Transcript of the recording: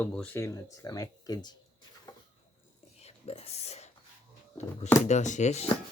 ভুসি এনেছিলাম 1 কেজি, ব্যাস। তো ভুসি দেওয়া শেষ।